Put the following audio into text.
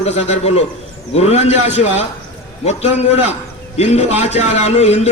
సందర్భంలో గుర్రం జాషువా మొత్తం కూడా హిందూ ఆచారాలు, హిందూ